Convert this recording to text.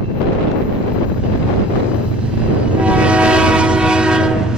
(no speech)